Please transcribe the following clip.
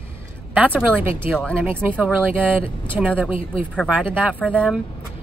That's a really big deal, and it makes me feel really good to know that we've provided that for them.